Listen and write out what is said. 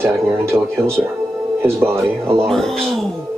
Attacking her until it kills her. His body, Alaric's. No.